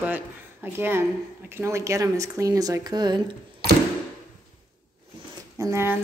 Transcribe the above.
But again, I can only get them as clean as I could. And then